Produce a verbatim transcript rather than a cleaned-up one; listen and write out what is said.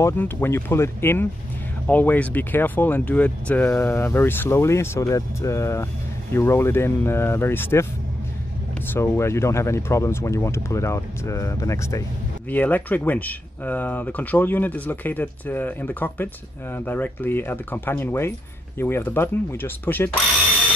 Important when you pull it in, always be careful and do it uh, very slowly so that uh, you roll it in uh, very stiff, so uh, you don't have any problems when you want to pull it out uh, the next day. The electric winch. Uh, the control unit is located uh, in the cockpit, uh, directly at the companionway. Here we have the button, we just push it.